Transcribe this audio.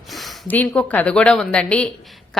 దీనికి ఒక కథ కూడా ఉందండి.